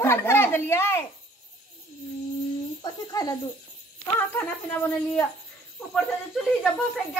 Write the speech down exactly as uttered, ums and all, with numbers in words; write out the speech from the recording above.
करा देलियै। कथी खाइ ला दू? कहाँ खाना पीना बनेलियै? ऊपर से जे चूल्ही जब भसक।